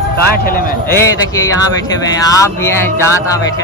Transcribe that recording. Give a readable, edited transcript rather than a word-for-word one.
कहाँ है ठेले में? ए देखिए यहाँ बैठे हुए हैं, आप भी हैं जहाँ तहाँ बैठे।